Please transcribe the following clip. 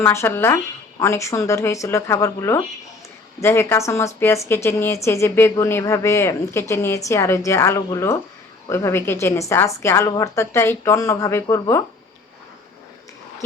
মাশাল্লাহ অনেক সুন্দর হয়েছিল খাবারগুলো। যাই হোক, কাঁচামরিচ পেঁয়াজ কেটে নিয়েছি, যে বেগুন এভাবে কেটে নিয়েছি, আর ওই যে আলুগুলো ওইভাবে কেটে নিয়েছি। আজকে আলু ভর্তাটা একটু অন্যভাবে করব।